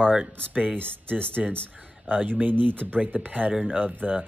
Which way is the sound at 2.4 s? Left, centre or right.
Right.